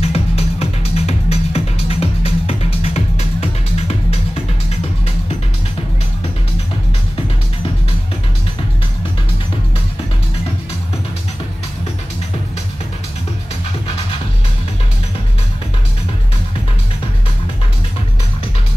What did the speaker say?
(no speech)